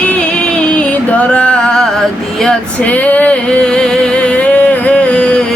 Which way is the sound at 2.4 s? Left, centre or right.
Centre.